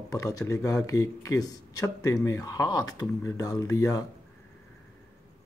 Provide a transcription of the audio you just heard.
पता चलेगा कि किस छत्ते में हाथ तुमने डाल दिया।